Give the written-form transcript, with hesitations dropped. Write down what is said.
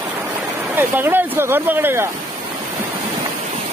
पकड़ो इसको, कौन पकड़ेगा?